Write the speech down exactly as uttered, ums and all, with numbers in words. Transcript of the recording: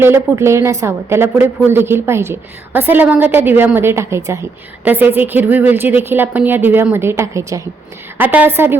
फुटलेलं नसावं, त्याला पुढे फूल देखील पाहिजे. असं लवंग त्या दिव्यामध्ये टाकायचं आहे. तसेच एक हिरवी वेलची देखील आपण या दिव्यामध्ये टाकायची आहे. आता असा दिवा.